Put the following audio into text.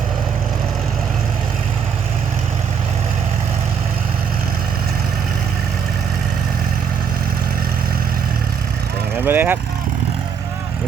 แข่งกันไปเลยครับ